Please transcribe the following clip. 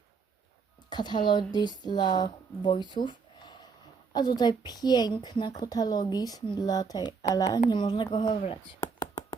Katalogis dla boysów. A tutaj piękna katalogis dla tej, ale nie można go wybrać.